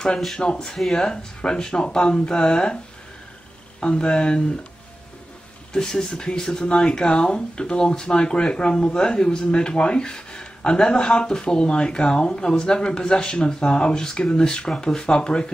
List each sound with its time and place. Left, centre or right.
0.4 s speech: left
3.8 s speech: left
5.7 s speech: centre